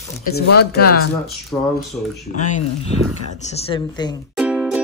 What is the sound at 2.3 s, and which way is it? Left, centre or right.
A woman's voice, left.